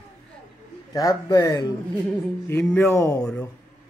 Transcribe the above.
Che bello, il mio oro.